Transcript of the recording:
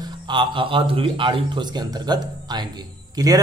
अध्रुवीय आणविक ठोस के अंतर्गत आएंगे। क्लियर?